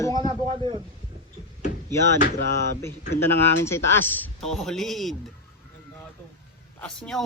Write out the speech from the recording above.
Bunga na, bunga na yun. Yan, grabe. Ganda ng hangin sa itaas. Solid. Taas niyo.